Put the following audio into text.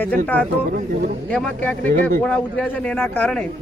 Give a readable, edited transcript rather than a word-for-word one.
Agenda હતો, એમાં ક્યાંક ને ક્યાંક કોણા ઉતર્યા છે ને એના કારણે.